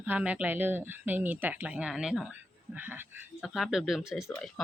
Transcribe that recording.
ผ้าแม็กไลเลอร์ไม่มีแตกลายงานแน่นอนนะคะ สภาพเดิมๆสวยๆ